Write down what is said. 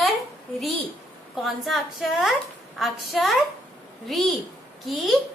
री। कौन सा अक्षर? अक्षर री की।